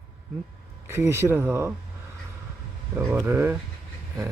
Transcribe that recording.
응? 그게 싫어서 요거를.